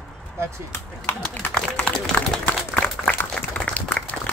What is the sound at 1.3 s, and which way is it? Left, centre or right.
Speech, left.